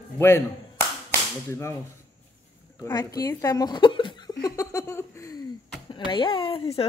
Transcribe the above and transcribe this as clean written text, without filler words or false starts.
Bueno, continuamos. Aquí estamos. Hola, ya, sí.